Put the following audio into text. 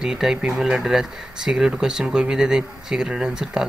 Retype email address, secret question कोई भी दे दें, सीक्रेट आंसर।